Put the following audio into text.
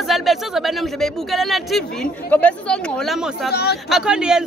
Abazali bethu soze banomdla beyibukela na-TV ngoba sizongxola mos apha. Akho nto.